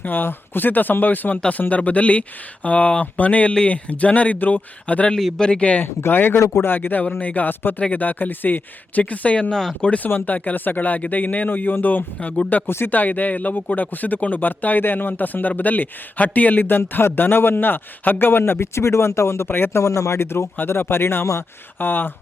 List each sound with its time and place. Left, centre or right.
0.0 s speech: left
5.1 s speech: centre
5.8 s speech: left
19.5 s speech: left